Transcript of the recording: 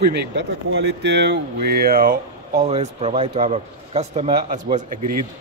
We make better quality. We always provide to our customer as was agreed.